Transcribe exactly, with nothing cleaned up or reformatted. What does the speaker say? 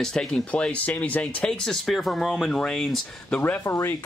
Is taking place. Sami Zayn takes a spear from Roman Reigns. The referee